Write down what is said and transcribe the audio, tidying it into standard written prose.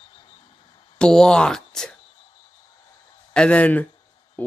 Blocked. And then.